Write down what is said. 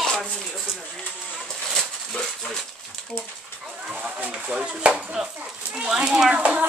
Fun when you open the rear door. But like, lock in the place or something. Oh, one more.